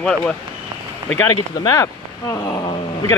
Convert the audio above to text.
What? We got to get to the map. Oh. We got